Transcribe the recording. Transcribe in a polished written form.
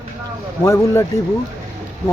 Mohibullah Tipu.